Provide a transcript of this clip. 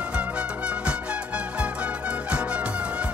(no speech)